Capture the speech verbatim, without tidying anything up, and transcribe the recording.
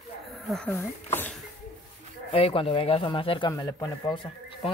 Ajá. Ey, cuando venga eso más cerca me le pone pausa.